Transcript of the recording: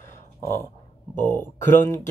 뭐 그런 게.